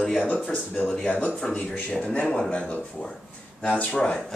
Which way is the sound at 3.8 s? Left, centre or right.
Centre.